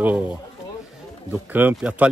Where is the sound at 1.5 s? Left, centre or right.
Centre.